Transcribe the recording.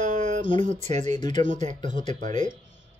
মনে হচ্ছে যে এই দুইটার মধ্যে একটা হতে পারে।